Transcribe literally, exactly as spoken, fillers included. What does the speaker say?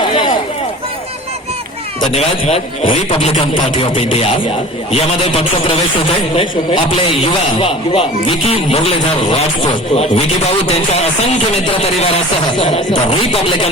धन्यवाद. Republican party of India यामध्ये पक्षप्रवेश होतोय आपले युवा विकी मुरलीधर राजपूत, विकी भाऊ, त्यांच्या असंख्य मित्र परिवारासह the Republican.